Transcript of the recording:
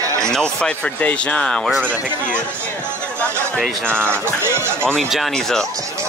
And no fight for Dejan, wherever the heck he is. Dejan. Only Johnny's up.